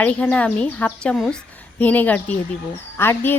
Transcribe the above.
আর এখানে আমি হাফ চামচ ভিনেগার দিয়ে দিব। আর দিয়ে